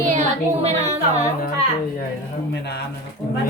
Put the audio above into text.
กุ้งแม่น้ำ น้ำตัวใหญ่นะครับ กุ้งแม่น้ำนะครับ